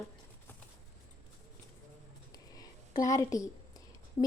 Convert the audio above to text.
Clarity.